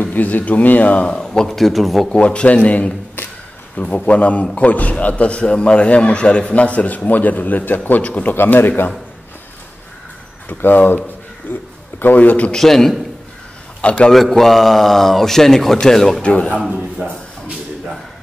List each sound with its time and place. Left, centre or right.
0.0 s speech: left
1.2 s a man's voice: centre
1.6 s speech: centre
2.0 s a man's voice: left
3.2 s a sound: left
3.7 s a man's voice: left
10.6 s a man's voice: left
12.5 s a man's voice: centre
13.7 s a man's voice: left
14.1 s a man's voice: centre
16.2 s a man's voice: left
17.0 s speech: right